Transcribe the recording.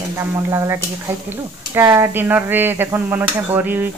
କେନ୍ତା ମନ୍ ଲାଗଲା ଟିକେ ଖାଇଥିଲୁ। ଏଟା ଡିନରରେ ଦେଖୁନ୍ ବନଉଛେଁ ବରି।